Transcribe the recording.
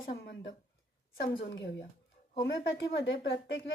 संबंध समजून घेऊया. होमिओपॅथीमध्ये प्रत्येक.